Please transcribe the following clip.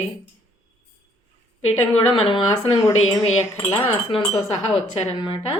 పీఠం కూడా మనం ఆసనం కూడా ఏం వేయక్కర్లా, ఆసనంతో సహా వచ్చారనమాట.